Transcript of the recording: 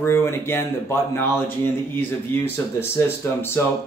And again, the buttonology and the ease of use of the system. So